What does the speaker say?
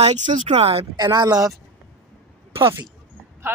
Like, subscribe, and I love Puffy.